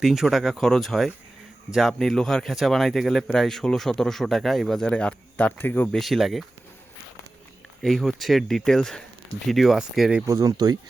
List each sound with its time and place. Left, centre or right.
0.0 s speech: centre; by 5.9 s left
5.9 s speech: centre
7.8 s speech: centre
10.2 s speech: right